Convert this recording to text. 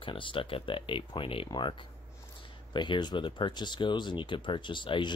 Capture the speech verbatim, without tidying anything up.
Kind of stuck at that eight point eight mark. But here's where the purchase goes, and you could purchase. I usually